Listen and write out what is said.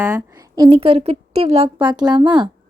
இன்றைக்கி ஒரு குட்டி vlog பார்க்கலாமா?